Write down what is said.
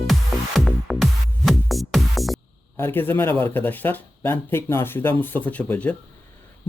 Herkese merhaba arkadaşlar. Ben Teknoarşiv'den Mustafa Çapacı.